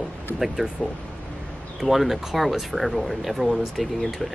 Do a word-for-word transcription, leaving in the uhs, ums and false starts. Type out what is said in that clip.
Like, they're full. The one in the car was for everyone, and everyone was digging into it.